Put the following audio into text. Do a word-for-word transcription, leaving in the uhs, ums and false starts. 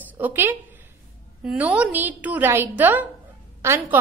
Okay, no need to write the uncomplete.